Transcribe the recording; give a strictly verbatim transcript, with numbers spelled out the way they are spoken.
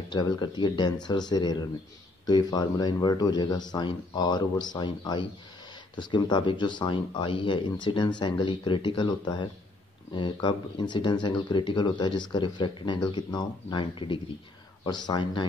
Travel करती है denser से रेयरर में, तो ये फार्मूला इन्वर्ट हो जाएगा sine R over sine i। तो उसके मुताबिक जो साइन आई है, इंसिडेंस एंगल ही क्रिटिकल होता है। कब incidence angle critical होता है? जिसका रिफ्रैक्टेड एंगल कितना हो, नाइन्टी डिग्री, और साइन।